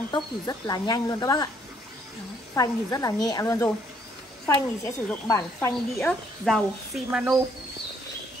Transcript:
Tốc thì rất là nhanh luôn các bác ạ. Đó, phanh thì rất là nhẹ luôn rồi. Phanh thì sẽ sử dụng bản phanh đĩa dầu Shimano.